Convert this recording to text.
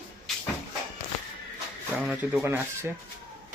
এখন হচ্ছে দোকানে আসছে।